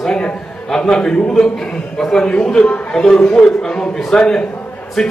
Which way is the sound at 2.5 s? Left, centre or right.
Left.